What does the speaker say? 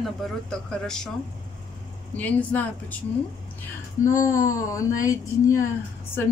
Наоборот, так хорошо. Я не знаю почему, но наедине с